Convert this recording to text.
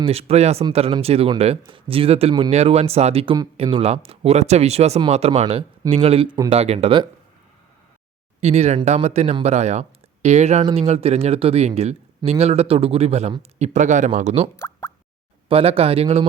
നിഷ്പ്രയാസം തരണം ചെയ്തുകൊണ്ട് ജീവിതത്തിൽ മുന്നേറുവാൻ സാധിക്കും എന്നുള്ള ഉറച്ച വിശ്വാസം മാത്രമാണ് നിങ്ങളിൽ ഉണ്ടാകേണ്ടത്. ഇനി രണ്ടാമത്തെ നമ്പറായ 7 നിങ്ങൾ തിരഞ്ഞെടുത്തത് എങ്കിൽ നിങ്ങളുടെ തൊടുകുറി ഫലം ഇപ്രകാരമാകുന്നു. പല കാര്യങ്ങളുമായി.